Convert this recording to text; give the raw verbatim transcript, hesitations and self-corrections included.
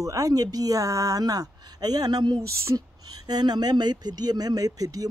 Anyɛ biara na ɛyɛ a na mosu na mmarima yi pɛdie, mmarima yi pɛdie.